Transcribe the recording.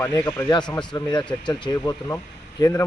అనేక ప్రజా సమస్యల మీద చర్చలు చేయబోతున్నాం. కేంద్రం.